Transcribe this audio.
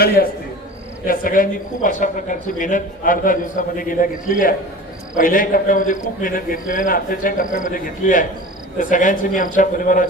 असते. या सगळ्यांनी खूप अशा प्रकारची मेहनत 8-10 दिवसामध्ये गेल्या घेतलेली आहे. पहिल्याही टप्प्यामध्ये खूप मेहनत घेतलेली आहे आणि आताच्या टप्प्यामध्ये घेतलेली आहे. तर सगळ्यांचे मी आमच्या परिवाराच्या.